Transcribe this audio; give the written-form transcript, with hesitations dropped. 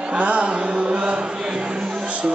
I love you so.